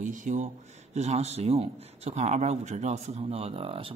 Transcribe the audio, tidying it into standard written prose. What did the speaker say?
维修、日常使用。这款250兆4通道的。